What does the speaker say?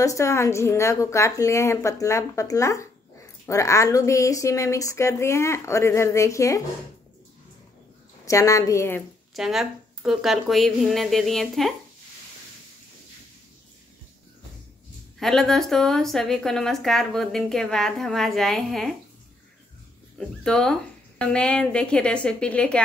दोस्तों हम झींगा को काट लिए हैं पतला पतला और आलू भी इसी में मिक्स कर दिए हैं। और इधर देखिए चना भी है, चना को कल कोई भीगने दे दिए थे। हेलो दोस्तों, सभी को नमस्कार। बहुत दिन के बाद हम आज आए हैं तो मैं देखिए रेसिपी लेके।